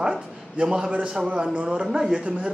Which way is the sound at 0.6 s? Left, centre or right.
Centre.